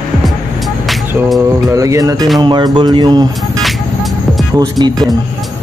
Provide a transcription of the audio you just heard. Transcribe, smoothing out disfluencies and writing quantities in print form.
So lalagyan natin ng marble yung hose dito.